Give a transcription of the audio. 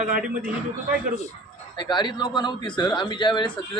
गाडीमध्ये ही लोक काय करत होते? नाही, गाडीत लोक नव्हती सर. आम्ही ज्या वेळेस तिथं